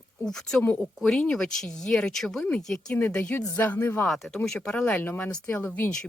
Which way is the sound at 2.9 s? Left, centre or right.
Centre.